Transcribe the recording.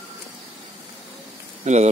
Hello.